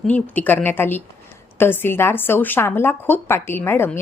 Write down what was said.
नियुक्ती करण्यात आली. तहसीलदार सौ श्यामला खोत पाटील मॅडम.